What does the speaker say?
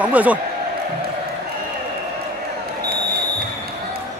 Bóng vừa rồi.